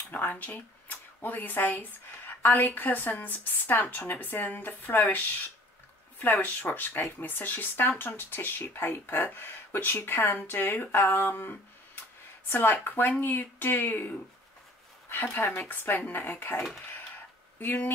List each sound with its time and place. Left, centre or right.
0.1 s speech: left
15.3 s speech: left